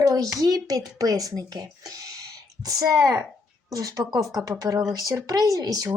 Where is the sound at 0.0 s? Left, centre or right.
Right.